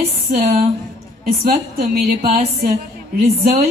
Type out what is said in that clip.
इस वक्त मेरे पास रिजल्ट।